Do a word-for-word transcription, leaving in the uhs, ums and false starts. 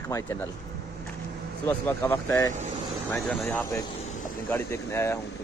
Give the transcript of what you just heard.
My channel. सुबह सुबह का वक्त है, मैं जो है ना यहाँ पे अपनी गाड़ी देखने आया हूँ।